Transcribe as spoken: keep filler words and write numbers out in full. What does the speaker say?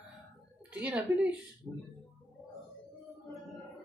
Sige na, bilis.